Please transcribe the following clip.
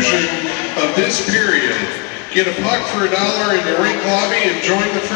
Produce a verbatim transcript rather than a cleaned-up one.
Of this period. Get a puck for a dollar in the rink lobby and join the